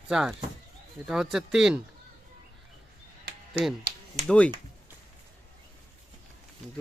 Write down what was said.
চার, এটা হচ্ছে তিন, তিন, দুই।